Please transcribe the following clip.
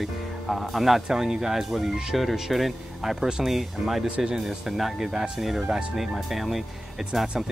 I'm not telling you guys whether you should or shouldn't. I personally, and my decision is to not get vaccinated or vaccinate my family. It's not something.